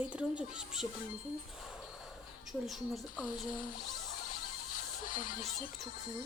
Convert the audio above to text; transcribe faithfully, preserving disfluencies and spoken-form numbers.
Later alınca hiçbir şey yapamıyorsunuz. Şöyle şunları da alacağız. Alabilirsek çok güzel olur.